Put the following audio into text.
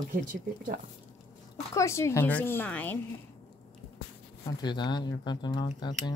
Get your paper towel. Of course you're using mine. Don't do that. You're about to knock that thing.